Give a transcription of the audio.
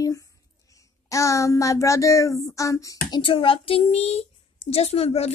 My brother interrupting me. Just my brother.